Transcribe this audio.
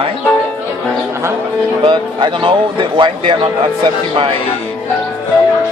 But I don't know why they are not accepting my.